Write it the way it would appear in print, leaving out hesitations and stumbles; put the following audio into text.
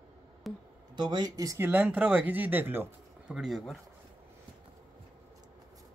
तो भाई इसकी लेंथ रहेगी जी, देख लो, पकड़िए एक बार।